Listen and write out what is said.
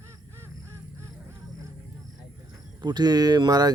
পুঁটি মারা।